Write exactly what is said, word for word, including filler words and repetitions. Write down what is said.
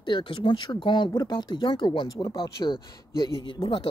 There, because once you're gone, what about the younger ones? What about your, your, your what about the